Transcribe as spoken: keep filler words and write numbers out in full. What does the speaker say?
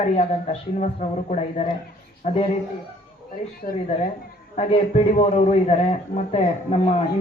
ಅಧಿಕಾರಿಯಾದಂಥ ಶ್ರೀನಿವಾಸ್ರವರು ಕೂಡ ಇದ್ದಾರೆ. ಅದೇ ರೀತಿ ಹರೀಶ್ ಸರ್ ಇದ್ದಾರೆ, ಹಾಗೆ ಪಿ ಡಿ ಒರವರು ಇದ್ದಾರೆ, ಮತ್ತು ನಮ್ಮ.